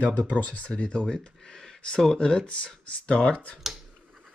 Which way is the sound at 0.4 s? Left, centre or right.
Left.